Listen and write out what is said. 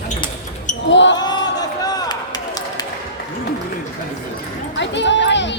와! 화이팅!